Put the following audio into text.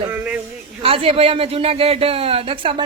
આજે ભાઈ અમે જુનાગઢ દક્ષાબા.